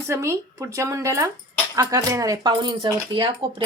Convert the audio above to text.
मी पुढच्या मुंड्याला आकार देणार आहे 0.75 इंचावरती या कोपऱ्या.